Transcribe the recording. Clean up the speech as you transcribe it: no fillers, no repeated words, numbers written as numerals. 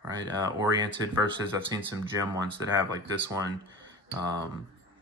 right, oriented versus I've seen some gem ones that have like this one.